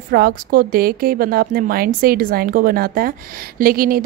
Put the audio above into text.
Frocks को देख के ही बंदा अपने माइंड से ही डिज़ाइन को बनाता है, लेकिन।